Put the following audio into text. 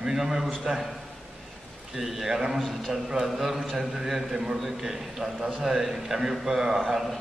A mí no me gusta que llegáramos a echar para atrás. Mucha gente tiene temor de que la tasa de cambio pueda bajar.